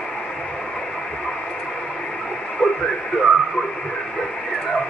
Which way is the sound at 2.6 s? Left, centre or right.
Left.